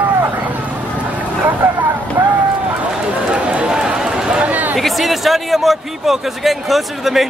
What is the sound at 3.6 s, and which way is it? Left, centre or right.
Run, right.